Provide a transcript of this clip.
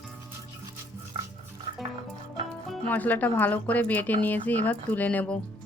মশলাটা ভালো করে বেটে নিয়েছি, এবার তুলে নেব।